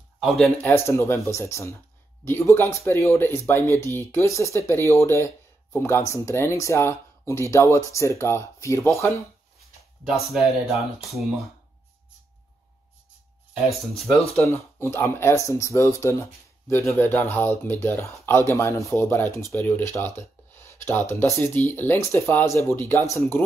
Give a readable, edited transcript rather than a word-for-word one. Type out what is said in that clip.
Auf den 1. November setzen. Die Übergangsperiode ist bei mir die kürzeste Periode vom ganzen Trainingsjahr und die dauert circa 4 Wochen. Das wäre dann zum 1.12. und am 1.12. würden wir dann halt mit der allgemeinen Vorbereitungsperiode starten. Das ist die längste Phase, wo die ganzen